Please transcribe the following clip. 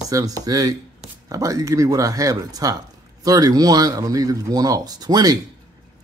7, 68. How about you give me what I have at the top? 31. I don't need these one-offs. 20.